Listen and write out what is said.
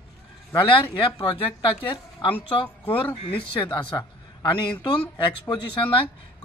जाल्यार ह्या प्रोजेक्टाचेर आमचो खर निशेध आसा आनी हितून एक्सपोजिशनाक.